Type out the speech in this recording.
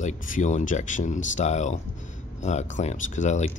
Like fuel injection style clamps, because I like